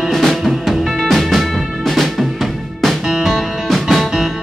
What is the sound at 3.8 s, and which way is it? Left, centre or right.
Music, centre.